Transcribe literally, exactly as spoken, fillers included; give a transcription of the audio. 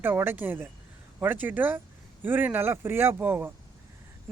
உடைக்கும். இது உடச்சிட்டு யூரின் நல்லா ஃப்ரீயாக போகும்.